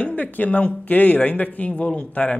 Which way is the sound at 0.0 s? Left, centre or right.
Left.